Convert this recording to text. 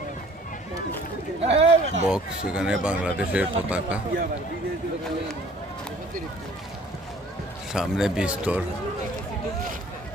Box, এখানে বাংলাদেশের পতাকা, সামনে বিস্তর।